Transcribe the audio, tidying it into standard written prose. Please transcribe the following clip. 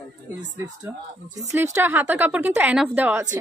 এই স্লিভসটা, স্লিভসটা হাতার কাপড় কিন্তু এনাফ দেওয়া আছে।